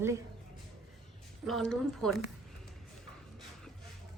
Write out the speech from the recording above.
Le รอลุ้นผล.